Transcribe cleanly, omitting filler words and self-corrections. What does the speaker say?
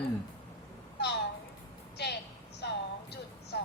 272.2